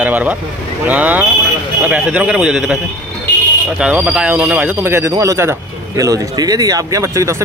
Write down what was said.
बार बार। हाँ मैं पैसे दे रहा हूँ, मुझे दे दे पैसे। चाचा बताया उन्होंने भाई साहब, तुम्हें कह दे दूंगा। लो चाचा ये लो जी, ठीक है जी, आपके बच्चों की तरफ से।